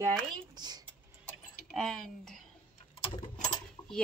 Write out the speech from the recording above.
Gate, and